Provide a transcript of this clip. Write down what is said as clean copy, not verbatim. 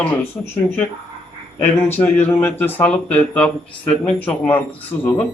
Çünkü evin içine 20 metre salıp da etrafı pisletmek çok mantıksız olur.